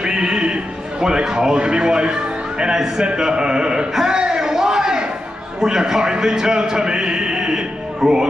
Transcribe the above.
Be. Well, I called me wife, and I said to her, Hey, wife! Will you kindly tell to me who